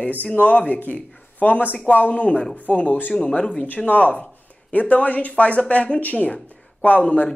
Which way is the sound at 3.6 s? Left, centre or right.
Left.